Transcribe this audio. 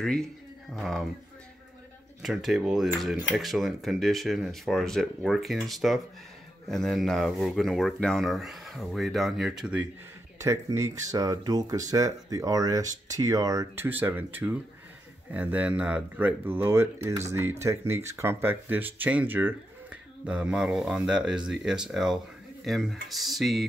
Turntable is in excellent condition as far as it working and stuff. And then we're going to work down our way down here to the Technics dual cassette, the RSTR 272. And then right below it is the Technics compact disc changer. The model on that is the SLMC.